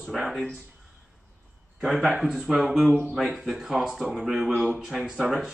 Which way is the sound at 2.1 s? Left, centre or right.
Centre.